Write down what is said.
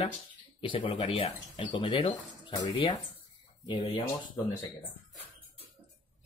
Y se colocaría el comedero, se abriría y veríamos dónde se queda.